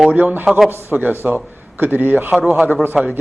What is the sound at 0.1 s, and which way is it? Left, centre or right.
Speech, right.